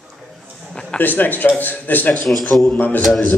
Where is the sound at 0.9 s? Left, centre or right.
Left.